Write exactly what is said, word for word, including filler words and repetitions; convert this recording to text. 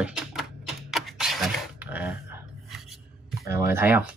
Đây, à. À, mọi người thấy không?